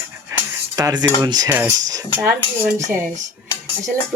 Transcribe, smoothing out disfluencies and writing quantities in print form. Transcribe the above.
তার জীবন শেষ। তার জীবন শেষ আসলে।